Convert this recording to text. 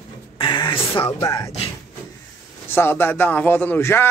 Ah, saudade. Saudade de dar uma volta no